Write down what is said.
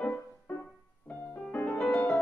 (no speech)